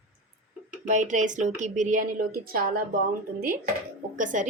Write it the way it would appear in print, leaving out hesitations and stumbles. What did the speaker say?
White రైస్లోకి, బిర్యానీలోకి చాలా బాగుంటుంది. ఒక్కసారి.